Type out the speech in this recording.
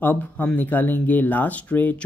अब हम निकालेंगे लास्ट रे।